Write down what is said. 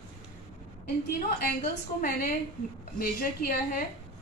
इन तीनों एंगल्स को मैंने मेजर किया है।